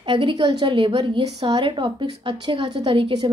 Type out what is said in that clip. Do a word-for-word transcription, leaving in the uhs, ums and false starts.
Agriculture labour, ये सारे topics अच्छे खासे तरीके से।